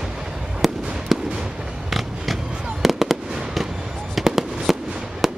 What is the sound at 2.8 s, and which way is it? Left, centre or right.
Fireworks, centre.